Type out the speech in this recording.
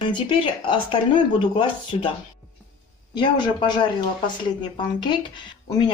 Теперь остальное буду класть сюда. Я уже пожарила последний панкейк. У меня